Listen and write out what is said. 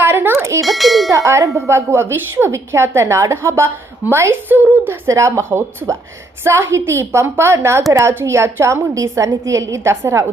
ಕಾರಣ ಇವತ್ತಿನಿಂದ ಆರಂಭವಾಗುವ ವಿಶ್ವವಿಖ್ಯಾತ ನಾಡಹಬ್ಬ ಮೈಸೂರು ದಸರಾ ಮಹೋತ್ಸವ. ಸಾಹಿತಿ ಪಂಪ ನಾಗರಾಜಯ್ಯ ಚಾಮುಂಡಿ ಸನ್ನಿಧಿಯಲ್ಲಿ ದಸರಾ.